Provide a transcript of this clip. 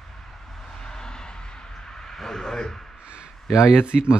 Ja, jetzt sieht man.